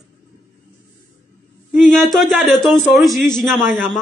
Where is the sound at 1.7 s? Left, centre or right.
Centre.